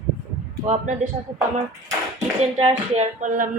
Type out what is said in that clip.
ও আপনাদের সাথে তো আমার কিচেনটা শেয়ার করলাম।